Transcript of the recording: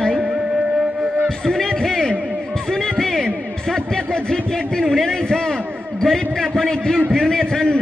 सुनेथे सत्यको जित एक दिन हुने नै छ, गरिबका पनि दिन फिर्नेछन्।